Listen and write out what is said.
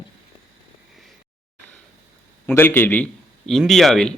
முதல் கேள்வி, இந்தியாவில்